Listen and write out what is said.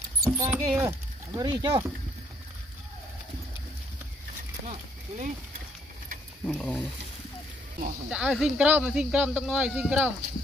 ចាគេបរីចុះមកនេះ ចាឲ្យស៊ីងក្រោមស៊ីងក្រោមទឹកនោះឲ្យស៊ីងក្រោម។